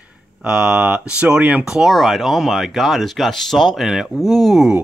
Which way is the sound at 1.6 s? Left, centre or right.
Centre.